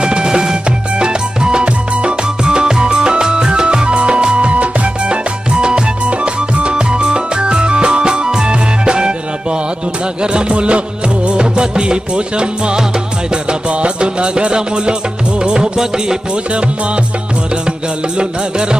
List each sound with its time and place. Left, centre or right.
0.0 s music: right
5.1 s music: right
10.2 s music: right
17.6 s music: right